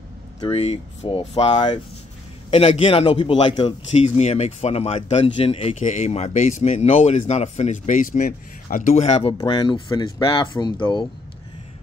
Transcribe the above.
3, 4, 5. And again, I know people like to tease me and make fun of my dungeon, aka my basement. No, it is not a finished basement. I do have a brand new finished bathroom, though.